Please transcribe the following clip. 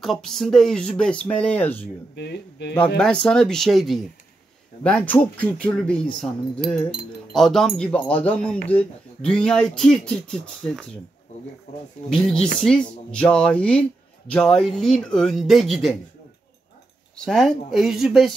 Kapısında Eyüzü Besmele yazıyor. Bak ben sana bir şey diyeyim. Ben çok kültürlü bir insanımdır. Adam gibi adamımdır. Dünyayı tir tir titretirim. Bilgisiz, cahil, cahilliğin önde gideni. Sen Eyüzü Besmele.